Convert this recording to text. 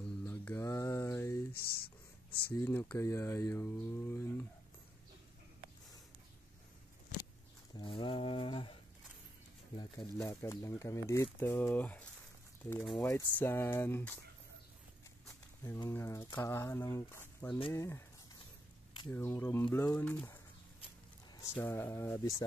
Hala guys, sino kaya yun? Tara, lakad-lakad lang kami dito. Ito yung white sand. May mga kahanang pane, yung Romblon sa Bisaya.